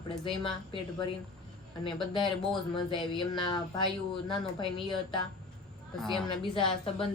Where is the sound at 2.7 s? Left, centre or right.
Centre.